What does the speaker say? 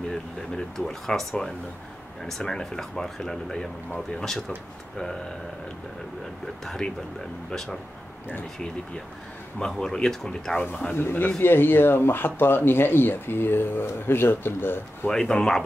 من الدول، خاصة أن يعني سمعنا في الأخبار خلال الأيام الماضية نشطت التهريب البشر يعني في ليبيا. ما هو رؤيتكم للتعامل مع هذا الملف؟ ليبيا هي محطة نهائية في هجرة وأيضا معبر.